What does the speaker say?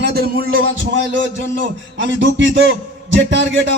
আপনাদের মূল্যবান সময় লওয়ার জন্য আমি দুঃখিত। যে টার্গেট।